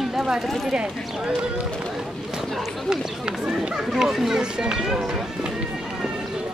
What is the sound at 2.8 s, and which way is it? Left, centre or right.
Speech, centre.